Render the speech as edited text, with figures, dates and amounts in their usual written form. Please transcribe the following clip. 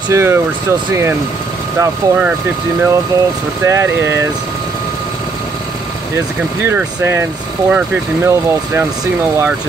Two, we're still seeing about 450 millivolts. What that is, is the computer sends 450 millivolts down the signal wire to